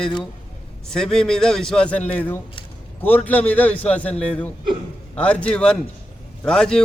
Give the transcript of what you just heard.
లేదు, సెబీ మీద విశ్వాసం లేదు, కోర్టుల మీద విశ్వాసం లేదు. RG1 Rajiv.